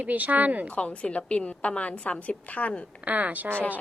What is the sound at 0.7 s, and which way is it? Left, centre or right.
A woman's voice, left.